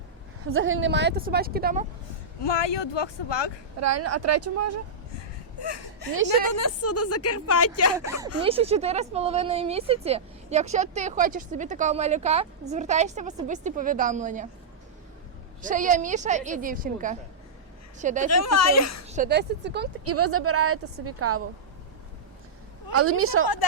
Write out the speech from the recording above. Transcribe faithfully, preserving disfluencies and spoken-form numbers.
Взагалі не маєте собачки вдома? Маю двох собак. Реально, а третю може? Міші, Не донесу до Закарпаття. Міші чотири з половиною місяці. Якщо ти хочеш собі такого малюка, звертайся в особисті повідомлення. Ще є Міша і дівчинка. Ще десять Тримаю. секунд. Ще десять секунд, і ви забираєте собі каву. Але Міша,